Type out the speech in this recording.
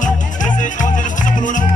Ese oye le puso colorado.